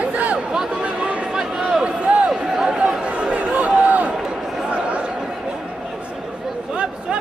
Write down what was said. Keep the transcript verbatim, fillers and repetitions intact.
Falta um minuto, paizão! Um minuto! Sobe, sobe!